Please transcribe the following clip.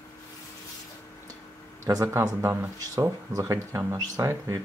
Для заказа данных часов заходите на наш сайт.